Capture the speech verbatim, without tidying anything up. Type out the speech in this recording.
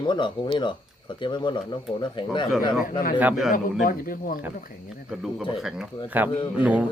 หมดเนาะพวกนี้เนาะเขาเตรียมไว้หมดเนาะน้ำโขงน้ำแข็งน้ำ เครื่องเนาะ น้ำ ครับ เนื้อหนูนิ่ม อย่าไปห่วงก็ต้องแข็งอย่างนี้ กระดูกก็มาแข็งเนาะ ครับหนู